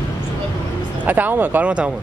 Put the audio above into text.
تمومه، کار ما تمومه.